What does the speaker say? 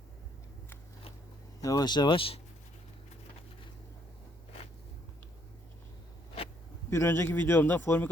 Yavaş yavaş. Bir önceki videomda formik